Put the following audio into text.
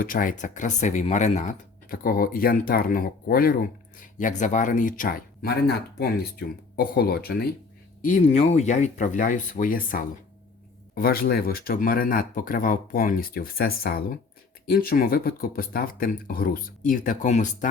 Получається красивий маринад такого янтарного кольору, як заварений чай. Маринад повністю охолоджений, і в нього я відправляю своє сало. Важливо, щоб маринад покривав повністю все сало, в іншому випадку поставте груз. І в такому стані.